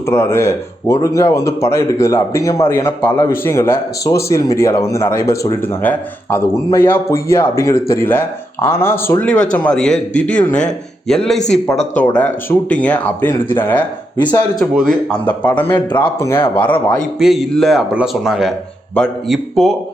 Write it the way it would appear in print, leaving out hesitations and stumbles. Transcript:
சுற்றுறாரு, ஒழுங்காக வந்து படம் எடுக்குதில்ல அப்படிங்கிற மாதிரியான பல விஷயங்களை சோசியல் மீடியாவில் வந்து நிறைய பேர் சொல்லிட்டு இருந்தாங்க. அது உண்மையா பொய்யா அப்படிங்கிறது தெரியல. ஆனால் சொல்லி வச்ச மாதிரியே திடீர்னு எல்ஐசி படத்தோட ஷூட்டிங்கை அப்படியே நிறுத்திட்டாங்க. விசாரித்த போது அந்த படமே டிராப்புங்க, வர வாய்ப்பே இல்லை அப்படிலாம் சொன்னாங்க. பட் இப்போது